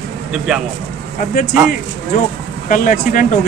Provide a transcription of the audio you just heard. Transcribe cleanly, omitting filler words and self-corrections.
दिव्यांगों का। अध्यक्ष जी, जो कल एक्सीडेंट हो